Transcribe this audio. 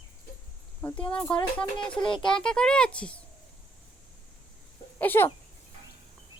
তুই আমার ঘরের সামনে এসে একা একা করে আছিস? এসো।